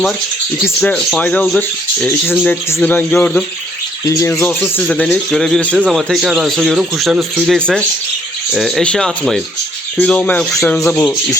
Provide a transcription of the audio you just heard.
Var. İkisi de faydalıdır. İkisinin de etkisini ben gördüm. Bilginiz olsun, siz de deneyip görebilirsiniz ama tekrardan söylüyorum, kuşlarınız tüydeyse eşe atmayın. Tüyde olmayan kuşlarınıza bu